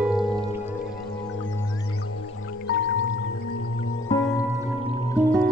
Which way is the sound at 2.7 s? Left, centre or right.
Left.